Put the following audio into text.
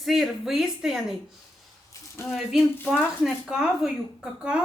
Сир вистояний. Він пахне кавою, какао.